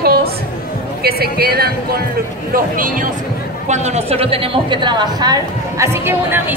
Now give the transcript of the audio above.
Que se quedan con los niños cuando nosotros tenemos que trabajar. Así que es una